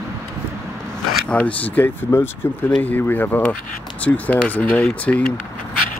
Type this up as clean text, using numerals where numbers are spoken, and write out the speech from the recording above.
Hi, this is Gateford Motor Company. Here we have our 2018